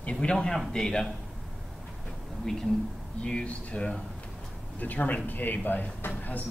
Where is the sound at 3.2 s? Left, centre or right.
Left.